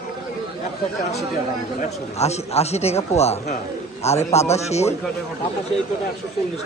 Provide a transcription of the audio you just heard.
180 টাকা দাম, 100। 80 টাকা পোয়া। হ্যাঁ। আর এই পাতাশি? পাতাশি এই কটা 140।